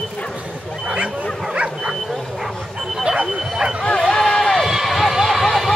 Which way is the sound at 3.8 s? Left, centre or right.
Left.